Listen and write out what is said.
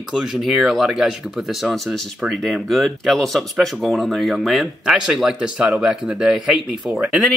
Inclusion here. A lot of guys you can put this on, so this is pretty damn good. Got a little something special going on there, young man. I actually liked this title back in the day. Hate me for it. And then